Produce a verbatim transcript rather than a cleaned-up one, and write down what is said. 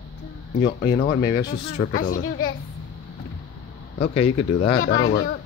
You, you know what? Maybe I should strip it a little. I should do this. Okay, you could do that. That'll Yeah, but I work. need.